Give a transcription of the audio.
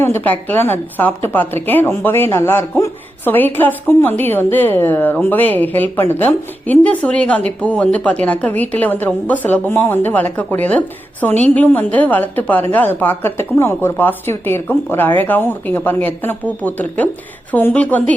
வந்து ப்ராக்டிகலாக நான் சாப்பிட்டு பார்த்துருக்கேன், ரொம்பவே நல்லாயிருக்கும். ஸோ வெயிட் லாஸ்க்கும் வந்து இது வந்து ரொம்பவே ஹெல்ப் பண்ணுது. இந்த சூரியகாந்தி பூ வந்து பார்த்தீங்கன்னாக்கா வீட்டில் வந்து ரொம்ப சுலபமாக வந்து வளர்க்கக்கூடியது. ஸோ நீங்களும் வந்து வளர்த்து பாருங்கள். அது பார்க்கறதுக்கும் நமக்கு ஒரு பாசிட்டிவிட்டி இருக்கும், ஒரு அழகாகவும் இருக்கும். இங்கே பாருங்கள் எத்தனை பூ பூத்துருக்கு. ஸோ உங்களுக்கு வந்து